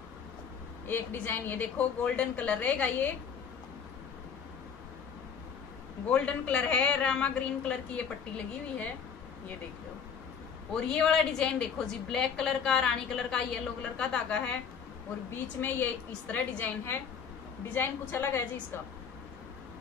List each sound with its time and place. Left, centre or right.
0.8 s a woman's voice: left
6.0 s a woman's voice: centre
10.7 s a woman's voice: centre; by 18.4 s left